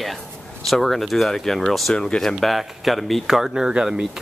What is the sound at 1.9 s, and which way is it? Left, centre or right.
Speech, centre.